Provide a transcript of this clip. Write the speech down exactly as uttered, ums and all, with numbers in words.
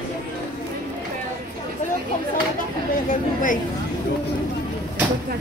Way.